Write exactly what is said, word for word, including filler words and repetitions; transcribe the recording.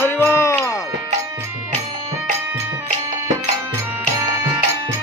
হরিবল।